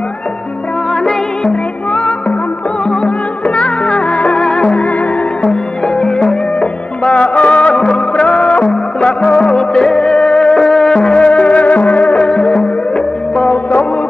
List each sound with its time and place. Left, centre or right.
1.0 s music: centre
2.9 s music: left